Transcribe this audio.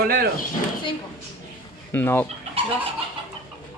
Bolero. 5. No. 2.